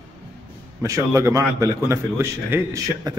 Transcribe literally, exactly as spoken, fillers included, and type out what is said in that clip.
ما شاء الله يا جماعة، البلكونه في الوش اهي. الشقة.